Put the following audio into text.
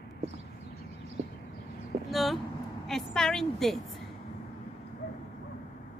No expiring date.